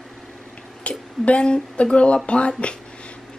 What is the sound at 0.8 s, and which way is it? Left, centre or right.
Speech, left.